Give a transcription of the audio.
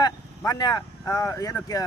ಮಾನ್ಯ ಏನು.